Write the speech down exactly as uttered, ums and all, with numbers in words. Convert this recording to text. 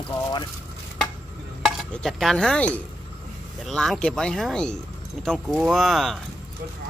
ก่อน เดี๋ยวจัดการให้ เดี๋ยวล้างเก็บไว้ให้ ไม่ต้องกลัว